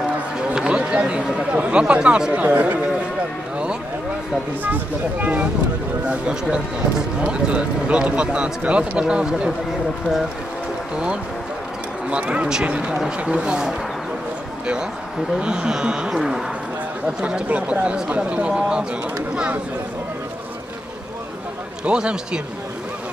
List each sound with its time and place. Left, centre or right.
0.6 s speech: centre
2.4 s speech: right
5.2 s speech: right
12.1 s speech: centre
15.3 s speech: centre
21.8 s speech: centre